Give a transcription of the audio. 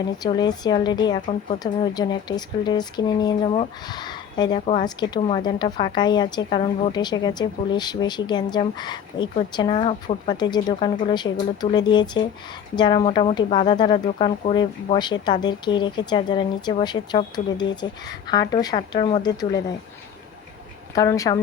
চলে এসেছি অলরেডি। এখন প্রথমে ওর জন্য একটা স্কুল ড্রেস কিনে নিয়ে যাবো। এই দেখো আজকে একটু ময়দানটা ফাঁকাই আছে, কারণ ভোট এসে গেছে, পুলিশ বেশি গ্যাঞ্জাম ই করছে না। ফুটপাতে যে দোকানগুলো সেগুলো তুলে দিয়েছে। যারা মোটামুটি বাঁধা ধরা দোকান করে বসে তাদেরকেই রেখেছে, আর যারা নিচে বসে সব তুলে দিয়েছে। হাটও 7টার মধ্যে তুলে দেয়, কারণ সামনে।